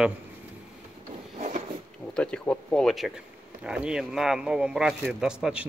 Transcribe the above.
Вот этих вот полочек. Они на новом рафе достаточно.